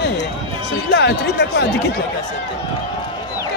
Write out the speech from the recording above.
إيه لا تريد لك واحد يقتلك هسه.